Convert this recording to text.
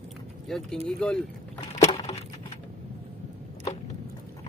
Yun, King Eagle.